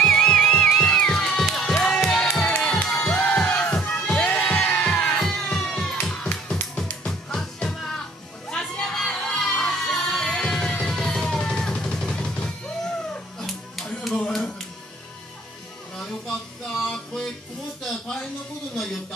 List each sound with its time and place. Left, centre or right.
0.0 s music: centre
2.4 s music: centre
13.1 s a sound: centre
16.0 s music: centre